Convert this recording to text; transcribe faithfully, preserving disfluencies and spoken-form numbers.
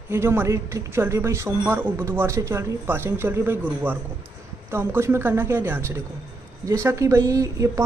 ये जो हमारी ट्रिक चल रही है भाई सोमवार और बुधवार से चल रही है, पासिंग चल रही है भाई गुरुवार को। तो हमको इसमें करना क्या है, ध्यान से देखो। जैसा कि भाई ये।